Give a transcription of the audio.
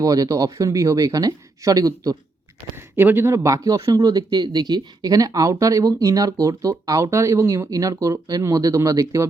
পাওয়া যায়। তো অপশন বি হবে এখানে সঠিক উত্তর। এবার যদি আমরা বাকি অপশনগুলো দেখি, এখানে আউটার এবং ইনার কোর, তো আউটার এবং ইনার কোর এর মধ্যে তোমরা দেখতে পাবে।